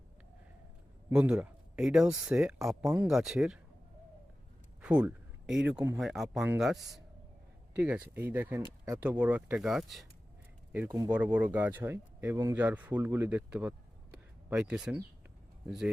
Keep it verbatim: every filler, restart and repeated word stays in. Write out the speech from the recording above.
বন্ধুরা, এইটা হচ্ছে আপাং গাছের ফুল। এইরকম হয় আপাং গাছ, ঠিক আছে। এই দেখেন এত বড় একটা গাছ, এরকম বড় বড় গাছ হয় এবং যার ফুলগুলি দেখতে পাইতেছেন যে।